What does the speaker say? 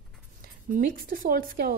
Mixed salts क्या?